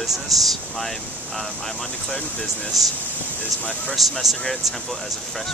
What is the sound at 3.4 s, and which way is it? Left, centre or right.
Speech, left.